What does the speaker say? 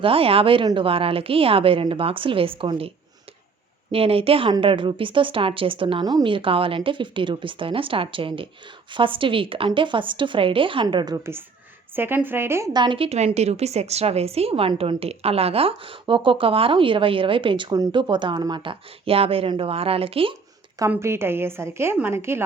52 వారాలకి 52 బాక్సులు వేసుకోండి. నేనైతే 100 రూపీస్తో స్టార్ట్ చేస్తున్నాను. మీరు కావాలంటే 50 రూపీస్తో అయినా స్టార్ట్ చేయండి. ఫస్ట్ వీక్ అంటే first Friday 100 rupees, second Friday దానికి 20 రూపీస్ ఎక్స్ట్రా వేసి 120, అలాగా ఒక్కొక్క వారం 20 20 పెంచుకుంటూ పోతాం అనమాట. 52 వారాలకి కంప్లీట్ అయ్యేసరికి మనకి.